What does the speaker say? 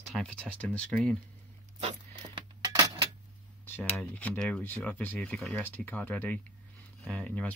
Time for testing the screen. Which you can do is obviously if you've got your SD card ready in your